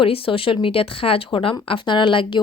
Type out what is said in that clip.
করি সোশ্যাল মিডিয়াত কাজ করাম, আপনারার লাগিও।